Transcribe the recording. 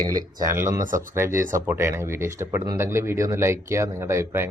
ചാനലൊന്ന് സബ്സ്ക്രൈബ് ചെയ്ത് സപ്പോർട്ട് ചെയ്യണേ. വീഡിയോ ഇഷ്ടപ്പെടുന്നുണ്ടെങ്കിൽ വീഡിയോ ഒന്ന് ലൈക്ക് ചെയ്യുക. നിങ്ങളുടെ അഭിപ്രായം.